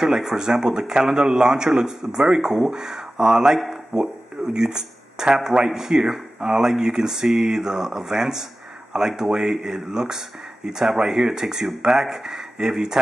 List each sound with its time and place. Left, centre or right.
0.0 s speech: centre